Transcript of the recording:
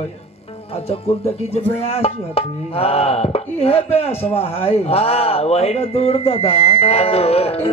अच्छा कुल देखी जे ब्यास जो हथी। हाँ। इहे ब्यासवा है। हाँ, वही। अरे दूर दादा। दूर।